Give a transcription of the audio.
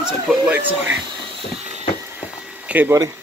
I put lights on. Okay, buddy.